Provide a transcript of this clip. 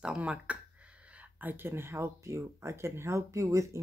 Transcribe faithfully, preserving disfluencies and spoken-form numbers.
Stomach. I can help you. I can help you with.